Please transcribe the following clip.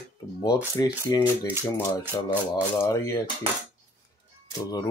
तो बहुत क्रिस्पी है ये, देखें माशाअल्लाह आवाज़ आ रही है इसकी। तो ज़रूर।